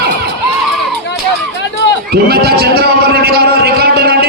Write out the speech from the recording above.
తుమ్మెత చంద్రబాబు రెడ్డి గారు రికార్డు.